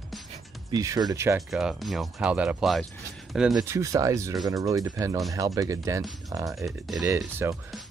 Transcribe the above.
Be sure to check, you know, how that applies. And then the two sizes are going to really depend on how big a dent it is. So.